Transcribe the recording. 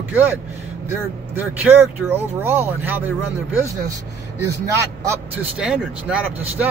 good. Their character overall and how they run their business is not up to standards, not up to snuff.